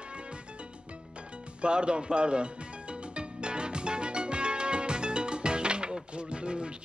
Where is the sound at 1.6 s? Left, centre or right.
Right.